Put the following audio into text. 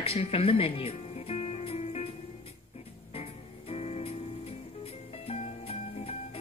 From the menu.